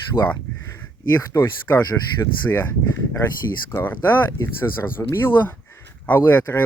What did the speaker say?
Йшла. І хтось скаже, що це російська орда, і це зрозуміло, але треба.